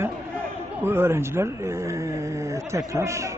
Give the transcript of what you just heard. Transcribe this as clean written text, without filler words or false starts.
Bu öğrenciler tekrar.